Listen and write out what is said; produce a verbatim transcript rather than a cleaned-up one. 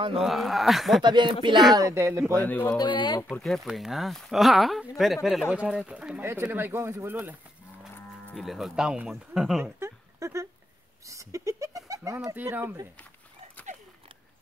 No. Vos estás bien empilada desde el pollo. Bueno, y vos, y vos, ¿por qué, pues? ¿Ah? Ajá. Espere, espere, le voy a echar esto. Échale Baygon ese huelula. Y le soltamos un montón. No, no tira, hombre.